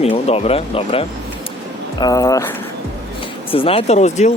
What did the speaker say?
Добре, добре. Ци знаєте розділ